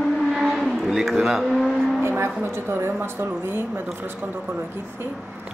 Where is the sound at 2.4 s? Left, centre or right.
Right.